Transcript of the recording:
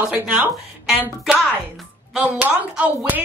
Right now. And guys, the long awaited